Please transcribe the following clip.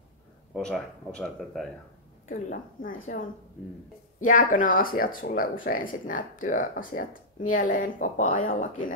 Osa tätä. Ja Kyllä, näin se on. Jääkö nämä asiat sulle usein sit nämä työasiat mieleen vapaa-ajallakin?